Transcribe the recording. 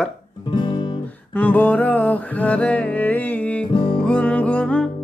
বৰষাৰে গুণগুণ।